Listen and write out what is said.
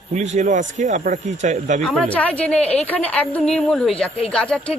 Police এলো আজকে, আপনারা কি দাবি করলেন? আমরা চাই যে এখানে একদম নির্মূল হয়ে যাক এই গাঁজার ঠেক।